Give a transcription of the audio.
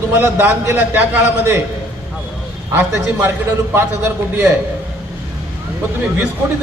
तुम्हाला दान केला त्या काळामध्ये, आज त्याची मार्केट व्हॅल्यू 5,000 कोटी आहे. मग तुम्ही 20 कोटी.